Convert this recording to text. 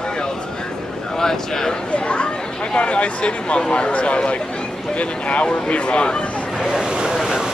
I stayed in Mombasa like within an hour of me arriving.